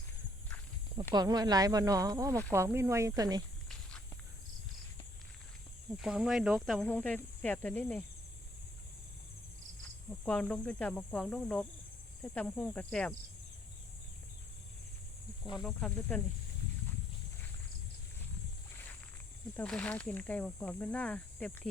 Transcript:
บักกอกหน่วยหลายบ่น้อ โอ้ บักกอกมีหน่วยอยู่ตัวนี้ บักกอกหน่วยดก ตำบักหุ่งแซ่บตัวนี้นี่ บักกอกดกอยู่จ้ะ บักกอกดกดก ใส่ตำบักหุ่งก็แซ่บ บักกอกดกคักอยู่ตัวนี้ บ่ต้องไปหากินไกล บักกอกอยู่นาเต็มที่